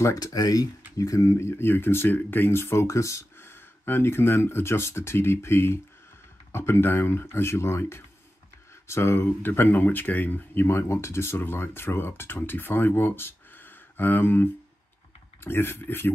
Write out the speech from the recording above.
Select A, you can see it gains focus, and you can then adjust the TDP up and down as you like. So depending on which game, you might want to just sort of like throw it up to 25 watts. If you